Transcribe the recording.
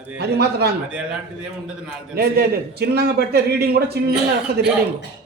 అది మాత్రం రాంగ్. అది ఎలాంటిది ఏమి ఉండదు నాకు. లేదు లేదు లేదు, చిన్నగా పెడితే రీడింగ్ కూడా చిన్నగా వస్తుంది రీడింగ్.